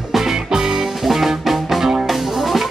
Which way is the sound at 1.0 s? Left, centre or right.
Centre.